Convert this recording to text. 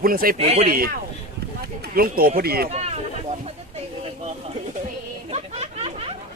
ผู้หนึงใส่ปุ๋ยพอดี ลงตัวพอดี